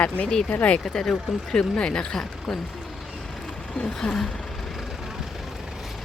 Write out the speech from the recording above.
าศไม่ดีเท่าไหร่ก็จะดูครึ้มๆหน่อยนะคะทุกคน นะคะ